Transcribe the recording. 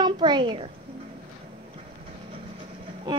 Jump right here.